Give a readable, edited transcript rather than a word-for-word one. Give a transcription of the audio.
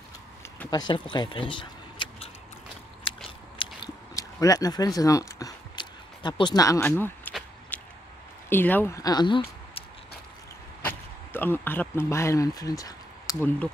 Pasyal ko kay friends. Wala na, friends, ano, tapos na ang ano, ilaw, ang ano. Ito ang harap ng bahay naman, friends. Bundok.